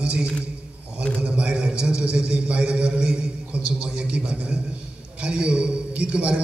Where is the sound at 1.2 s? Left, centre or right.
Right.